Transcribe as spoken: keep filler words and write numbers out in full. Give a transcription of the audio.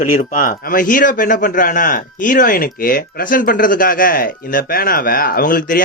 சொல்லியிருப்பான். நம்ம ஹீரோ இப்ப என்ன பண்றான்னா, ஹீரோயினுக்கு பிரசன்ட் பண்றதுக்காக இந்த பேனாவை அவங்களுக்கு தெரியாம.